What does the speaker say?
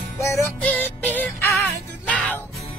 Pero I do now.